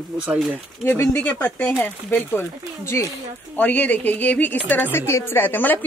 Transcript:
Size है। ये बिंदी के पत्ते हैं बिल्कुल जी। और ये देखिए, ये भी इस तरह से क्लिप्स रहते हैं, मतलब।